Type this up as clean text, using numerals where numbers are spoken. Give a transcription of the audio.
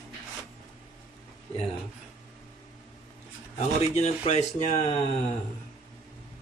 Yan. Ang original price niya.